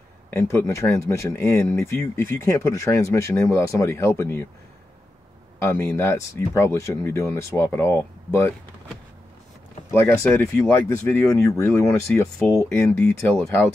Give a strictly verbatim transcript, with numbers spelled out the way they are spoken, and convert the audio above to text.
and putting the transmission in. And if you if you can't put a transmission in without somebody helping you, I mean, that's, you probably shouldn't be doing this swap at all. But like I said, if you like this video and you really want to see a full in detail of how